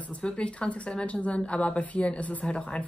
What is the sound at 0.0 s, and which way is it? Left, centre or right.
Speech, left.